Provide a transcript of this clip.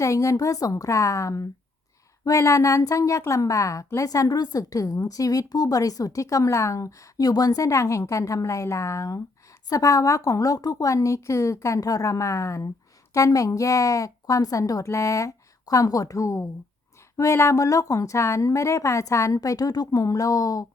จ่ายเงินเพื่อสงคราม เวลานั้นช่างยากลำบากและฉันรู้สึกถึงชีวิตผู้บริสุทธิ์ที่กำลังอยู่บนเส้นทางแห่งการทำลายล้าง สภาวะของโลกทุกวันนี้คือการทรมาน การแบ่งแยก ความสันโดษและความหดหู่ เวลาบนโลกของฉันไม่ได้พาฉันไปทั่วทุกมุมโลก